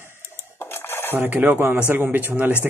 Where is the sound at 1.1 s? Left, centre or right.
Right.